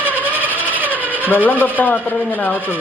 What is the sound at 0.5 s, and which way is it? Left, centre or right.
Filing, right.